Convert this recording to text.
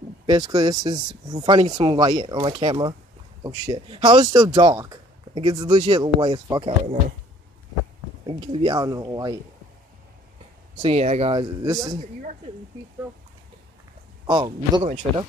Basically, this is, we're finding some light on my camera. Oh shit. How is it so dark? Like, it's legit light as fuck out right now. I'm gonna be out in the light. So yeah, guys, this is. You actually eat pizza? Oh, look at my Twitter.